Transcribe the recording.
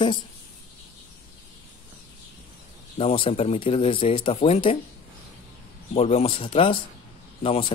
Damos en permitir desde esta fuente. Volvemos hacia atrás. Damos en